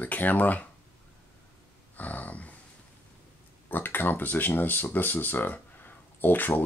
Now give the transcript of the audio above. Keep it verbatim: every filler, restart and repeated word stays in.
The camera, um, what the composition is. So this is a ultra.